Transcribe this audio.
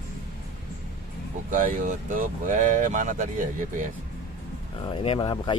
Buka YouTube, mana tadi ya GPS? Oh, ini malah buka.